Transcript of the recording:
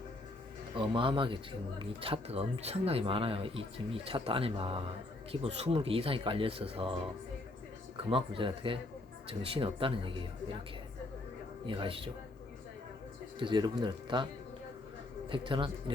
어마어마하게 지금 이 차트가 엄청나게 많아요. 지금 이 차트 안에 막 기본 20개 이상이 깔려 있어서 그만큼 제가 어떻게 정신이 없다는 얘기예요. 이렇게 이해가시죠? 그래서 여러분들은 다 팩트는.